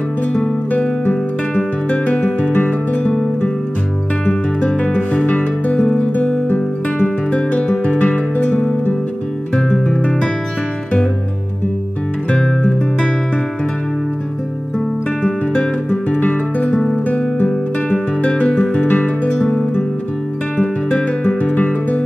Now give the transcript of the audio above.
(no speech)